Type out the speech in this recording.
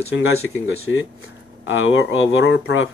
증가시킨 것이 our overall.